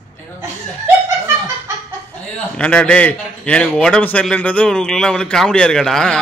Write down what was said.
ஏண்டா டேய், எனக்கு உடம்பு சரியில்லைன்றது உங்களுக்குலாம் வந்து காமெடியாக இருக்காடா?